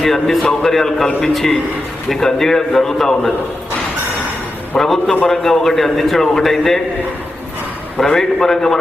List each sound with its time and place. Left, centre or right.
0.0 s a man's voice: centre
4.8 s a man's voice: centre
7.9 s a man's voice: centre